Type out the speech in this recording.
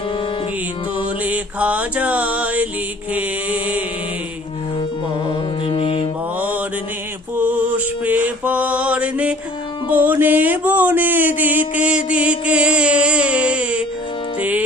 গীত লেখা যায় লিখে। বর্ণে বর্ণে পুষ্পে পর্ণে বনে বনে দিকে দিকে।